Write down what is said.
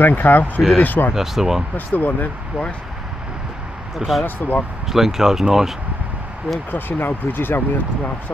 Glencoe. So we do this one. That's the one. That's the one then, right? Okay, that's the one. Glencoe's nice. We ain't crossing no bridges, are we? No.